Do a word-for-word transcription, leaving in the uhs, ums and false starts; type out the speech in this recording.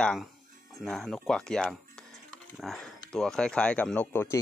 าง นะนกกวักยาง นะตัวคล้ายๆกับนกตัวจริง